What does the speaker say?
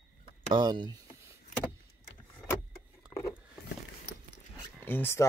And install.